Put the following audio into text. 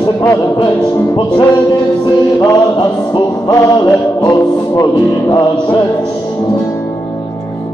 Hetmanem precz, potrzebie wzywa nas ku chwale pospolita rzecz.